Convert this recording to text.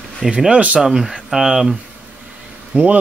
If you notice something, one